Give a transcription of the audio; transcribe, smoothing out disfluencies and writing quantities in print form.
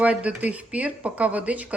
До тих пір, поки водичка.